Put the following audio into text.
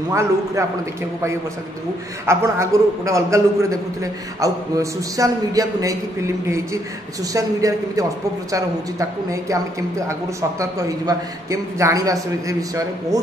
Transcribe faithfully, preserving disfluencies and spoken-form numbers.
ନୂଆ ଲୁକ୍ରେ ଆପଣ ଦେଖିବାକୁ ପାଇବେ ବର୍ଷା ଦିଦିଙ୍କୁ। ଆପଣ ଆଗରୁ ଗୋଟେ ଅଲଗା ଲୁକ୍ରେ ଦେଖୁଥିଲେ। ଆଉ ସୋସିଆଲ ମିଡ଼ିଆକୁ ନେଇକି ଫିଲ୍ମଟି ହେଇଛି। ସୋସିଆଲ ମିଡ଼ିଆରେ କେମିତି ଅପପ୍ରଚାର ହେଉଛି, ତାକୁ ନେଇକି ଆମେ କେମିତି ଆଗରୁ ସତର୍କ ହେଇଯିବା, କେମିତି ଜାଣିବା ସେ ବିଷୟରେ ବହୁତ।